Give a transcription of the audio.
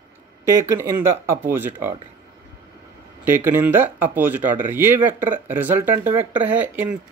taken in the opposite order, taken in the opposite order. ये vector resultant vector है, इन।